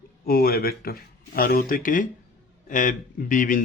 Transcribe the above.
ও এ vector, আর ও থেকে A B বিন্দু।